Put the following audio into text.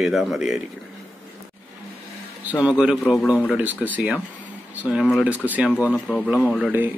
ചെയ്താൽ മതിയായിരിക്കും. സോ നമുക്കൊരു പ്രോബ്ലം കൂടെ ഡിസ്കസ് ചെയ്യാം. സോ നമ്മൾ ഡിസ്കസ് ചെയ്യാൻ പോകുന്ന പ്രോബ്ലം ഓൾറെഡി